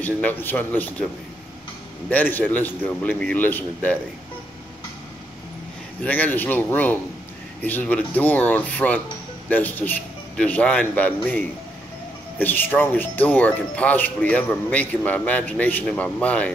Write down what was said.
He said, no, son, listen to me. And Daddy said, listen to him. Believe me, you listen to Daddy. He said, I got this little room. He says, with a door on front that's just designed by me. It's the strongest door I can possibly ever make in my imagination, in my mind.